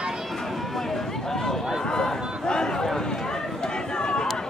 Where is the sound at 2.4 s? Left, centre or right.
Left.